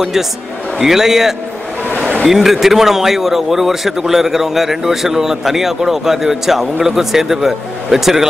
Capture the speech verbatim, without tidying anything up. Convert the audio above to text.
கொஞ்சம் இளைய இன்று திருமணமாகி ஒரு ஒரு வருஷத்துக்குள்ளே இருக்கிறவங்க, ரெண்டு வருஷத்துல உள்ளவங்க தனியாக கூட உட்காந்து வச்சு அவங்களுக்கும் சேர்ந்து வ- வச்சிருக்கலாம்.